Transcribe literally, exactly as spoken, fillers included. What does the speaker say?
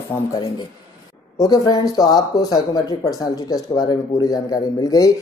Perform करेंगे। Okay friends, तो आपको psychometric personality test के बारे में पूरी जानकारी मिल गई।